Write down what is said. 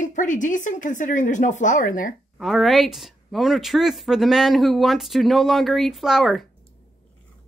Pretty decent considering there's no flour in there. All right, moment of truth for the man who wants to no longer eat flour.